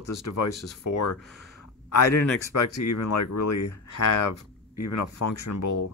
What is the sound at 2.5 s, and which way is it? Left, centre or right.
Speech, left.